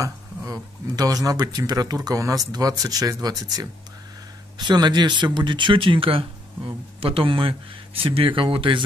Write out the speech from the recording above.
Должна быть температурка у нас 26-27. Все, надеюсь, все будет четенько. Потом мы себе кого-то из